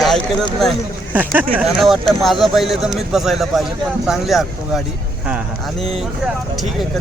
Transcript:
ऐकतच नाही. त्यांना वाटतं माझा बैल आहे तर मीच बसायला पाहिजे, पण चांगली हाकतो गाडी. हां हां आणि ठीक आहे.